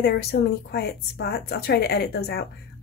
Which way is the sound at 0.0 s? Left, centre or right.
Left.